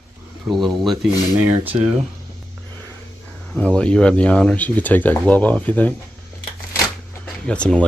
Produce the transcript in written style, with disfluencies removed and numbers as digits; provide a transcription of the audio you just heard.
Put a little lithium in there too. I'll let you have the honors. You could take that glove off, you think? You got some